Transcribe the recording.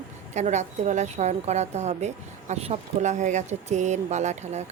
কেন রাত্রেবেলা শয়ন করাতে হবে। আর সব খোলা হয়ে গেছে, চেন বালা ঠালা।